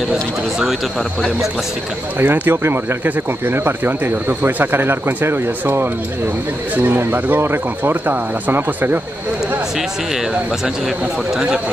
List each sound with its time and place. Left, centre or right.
2.1 s speech: right
11.3 s speech: centre